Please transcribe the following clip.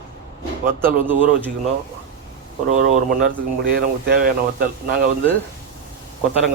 வத்தல் வந்து ஊற வச்சுக்கணும். ஒரு ஒரு ஒரு மணி நேரத்துக்கு முன்னாடியே நமக்கு தேவையான வத்தல் நாங்கள் வந்து கொத்தரங்காய்.